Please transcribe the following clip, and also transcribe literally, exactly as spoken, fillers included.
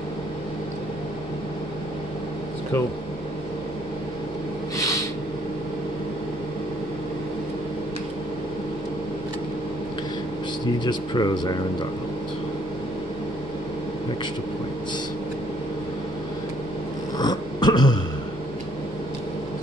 It's cool. Prestigious Pros, Aaron Donald. Extra points.